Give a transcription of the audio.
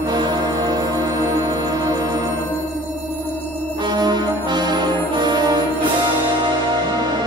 (no speech)